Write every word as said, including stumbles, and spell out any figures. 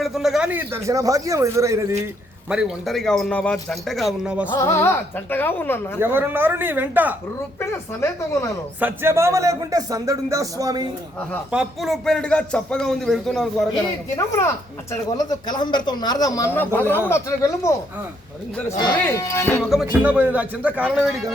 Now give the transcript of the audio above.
వెళుతుండగా నీ దర్శన భాగ్యం ఎదురైనది. మరి ఒంటరిగా ఉన్నావా, జంటగా ఉన్నావా స్వామి? ఆహా, జంటగా ఉన్నాను. ఎవరున్నారు నీ వెంట? రుప్పిన సమేతంగా ఉన్నాను. సత్యభామ లేకుంటే సందడుందా స్వామి? ఆహా. పప్పులు ఉప్పినట్టుగా చప్పగా ఉంది. వెళ్తున్నాను త్వరగా. ఈ దినమున అచ్చడి గొల్లతో కలహం పెడతాం నారదా. మా అన్న బలరాముడు అచ్చడికి వెళ్ళము. స్వామి, నీ ముఖము చిన్నపోయింది. ఆ చింత కారణమేంటి?